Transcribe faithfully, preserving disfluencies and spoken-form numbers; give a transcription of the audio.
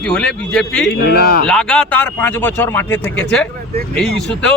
হলে বিজেপি লাগাতার পাঁচ বছর মাঠে থেকেছে এই ইস্যুতেও।